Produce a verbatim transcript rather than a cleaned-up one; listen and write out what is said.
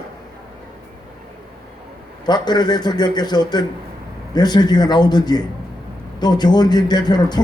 박근혜 대통령께서 어떤 메시지가 나오든지 또 조원진 대표를 통.